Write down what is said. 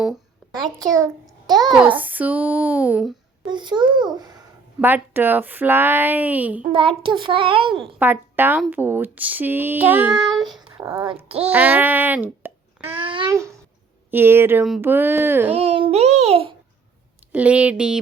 Mosquito. கொசு. கொசு. Butterfly. Butterfly. பட்டாம்பூச்சி. பட்டாம்பூச்சி. ஆண்ட். எறும்பு. எறும்பு. லேடி.